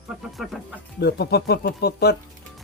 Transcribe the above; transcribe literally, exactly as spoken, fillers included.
เดือดปัดปัดปัดปัดปัดปัด